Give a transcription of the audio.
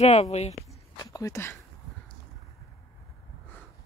Ржавый какой-то.